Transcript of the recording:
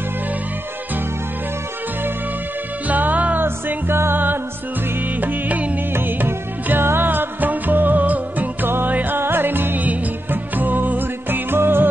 La sengkan surihini jak hongpo ingkoi arni.